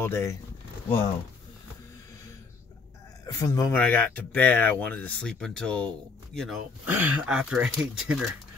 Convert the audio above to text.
All day. Well, from the moment I got to bed, I wanted to sleep until, you know, after I ate dinner.